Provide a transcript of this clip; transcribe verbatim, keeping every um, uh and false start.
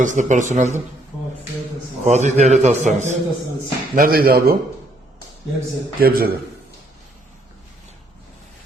Hastanesi'nde personeldin? Fatih Devlet Hastanesi. Fatih Devlet Hastanesi. Fatih Devlet Hastanesi. Neredeydi abi o? Gebze. Gebze'de.